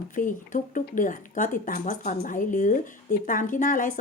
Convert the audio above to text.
ฟรีทุกๆเดือน ก็ติดตามบอสพรไว้หรือติดตามที่หน้าไลฟ์สด